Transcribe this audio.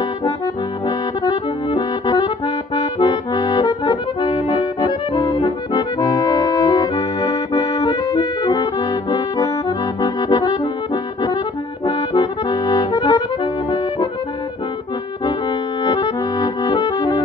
(no speech)